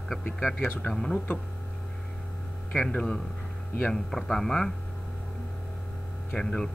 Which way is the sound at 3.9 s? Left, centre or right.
Centre.